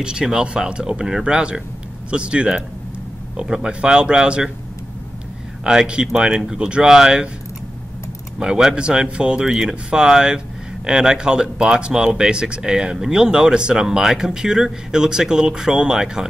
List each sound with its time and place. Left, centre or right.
0.0 s speech: centre
5.6 s speech: centre
8.4 s speech: centre